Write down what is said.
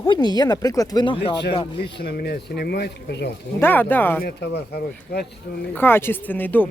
Сьогодні є, наприклад, виноград. Да. Лично меня снимать, пожалуйста. У меня товар хороший, качественный. Качественный, добре.